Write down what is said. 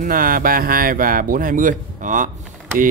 432 và 420. Đó. Thì